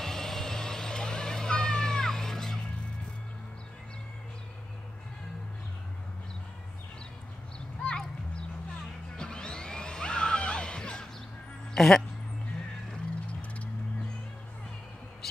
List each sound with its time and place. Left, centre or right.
0.0 s vehicle: centre
7.8 s clip-clop: centre
9.1 s music: centre
11.7 s speech: centre
13.3 s a sound: centre